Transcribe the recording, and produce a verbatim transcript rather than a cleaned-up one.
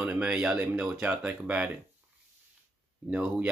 On it, man. Y'all let me know what y'all think about it. You know who y'all.